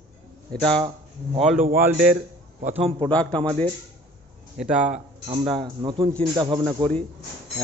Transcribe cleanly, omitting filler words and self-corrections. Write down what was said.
এটা অল ওয়ার্ল্ডের প্রথম প্রোডাক্ট আমাদের। এটা আমরা নতুন চিন্তা ভাবনা করি।